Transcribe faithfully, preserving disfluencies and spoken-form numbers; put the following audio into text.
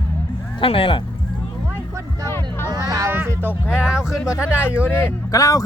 ทางไหนล่ะ โอ้ยคนเก่า เก่าสิตกแพ้เอาขึ้นบ่ทันได้อยู่นี่ กำลังเอา